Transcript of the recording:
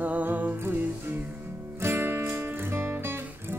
Love with you.